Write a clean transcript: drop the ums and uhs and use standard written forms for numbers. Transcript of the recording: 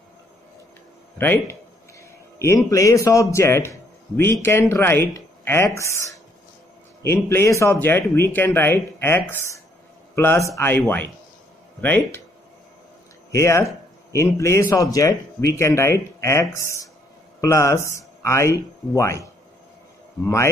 Right? In place of z we can write x. In place of z we can write x plus iy, right? Here in place of z we can write x plus iy.